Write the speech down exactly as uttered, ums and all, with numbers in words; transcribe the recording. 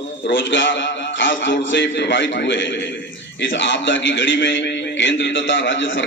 रोजगार खास तौर से प्रभावित हुए हैं। इस आपदा की घड़ी में केंद्र तथा राज्य सरकार।